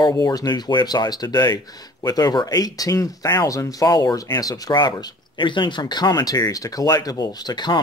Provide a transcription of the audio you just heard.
Wars news websites today, with over 18,000 followers and subscribers. Everything from commentaries to collectibles to comics.